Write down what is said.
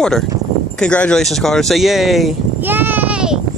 Quarter. Congratulations, Carter. Say yay. Yay!